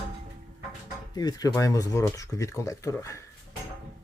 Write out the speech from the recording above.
І відкриваємо звороточку від колектора.